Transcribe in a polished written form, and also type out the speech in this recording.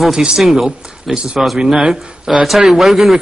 Novelty single, at least as far as we know. Terry Wogan.